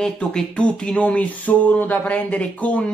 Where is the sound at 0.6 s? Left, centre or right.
Left.